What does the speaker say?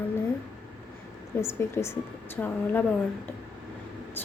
Crispy crispy చాలా బాగుంటాయి.